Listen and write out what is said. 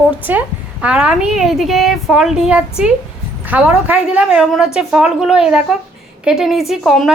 করছে, আর আমি এইদিকে ফল নিয়ে যাচ্ছি, খাবারও খাই দিলাম। এবার মনে হচ্ছে ফলগুলো এই দেখো কেটে নিয়েছি, কমলা।